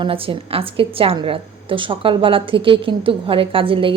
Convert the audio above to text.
আছেন? আজকে চান রাত, তো সকালবেলা থেকেই কিন্তু ঘরে কাজে লেগে।